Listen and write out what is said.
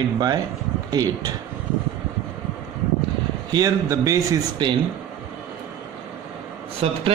By 8. Here the base is 10. Subtract.